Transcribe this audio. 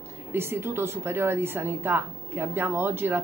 L'Istituto Superiore di Sanità, che abbiamo oggi